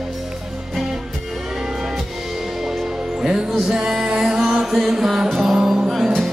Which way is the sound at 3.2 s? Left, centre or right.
Centre.